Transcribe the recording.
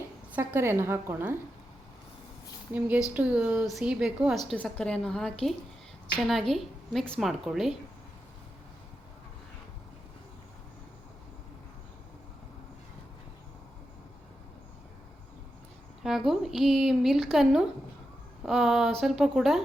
ಸಕ್ಕರೆಯನ್ನು ಹಾಕೋಣ. ನಿಮಗೆ ಎಷ್ಟು ಸಿಹಿ ಬೇಕೋ ಅಷ್ಟು ಸಕ್ಕರೆಯನ್ನು ಹಾಕಿ ಚೆನ್ನಾಗಿ ಮಿಕ್ಸ್ ಮಾಡಿಕೊಳ್ಳಿ. ಹಾಗೂ ಈ ಮಿಲ್ಕನ್ನು ಸ್ವಲ್ಪ ಕೂಡ.